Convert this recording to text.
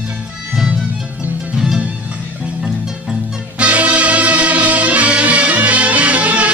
(no speech)